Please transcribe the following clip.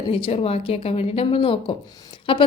നെയ്ച്ചോറ് ബാക്കിയാക്കാൻ വേണ്ടിയിട്ട് നമ്മൾ നോക്കും. അപ്പോൾ.